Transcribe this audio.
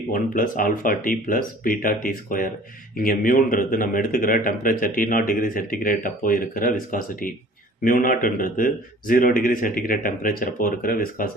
1 plus alpha T plus beta T square. இங்கே மியூன்றது நம்ம எடுத்துக்கிற temperature T naught degree centigrade அப்போ இருக்கிற viscosity, mu நாட்ன்றது 0 degree centigrade temperature அப்போ இருக்கிற விஸ்காசிட்டி.